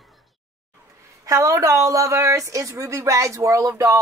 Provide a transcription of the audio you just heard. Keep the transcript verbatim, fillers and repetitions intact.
Hello, doll lovers. It's Ruby Rags World of Dolls.